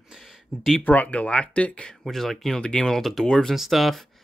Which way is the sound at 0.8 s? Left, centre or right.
Left.